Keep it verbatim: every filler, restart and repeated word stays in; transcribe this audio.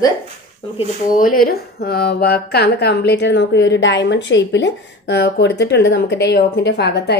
നമുക്കിതുപോലെ ഒരു വർക്കാണ് കംപ്ലീറ്റ്. നമുക്ക് ഈ ഒരു ഡയമണ്ട് ഷേപ്പിൽ കൊടുത്തിട്ടുണ്ട് നമുക്കിന്റെ യോക്കിന്റെ ഭാഗത്തായി.